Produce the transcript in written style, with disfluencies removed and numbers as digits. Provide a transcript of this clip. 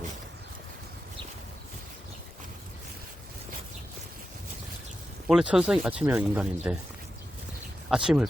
원래 천성이 아침형 인간인데 아침을